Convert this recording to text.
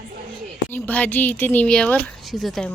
आणि भाजी इथे निव्यावर शिजत आहे.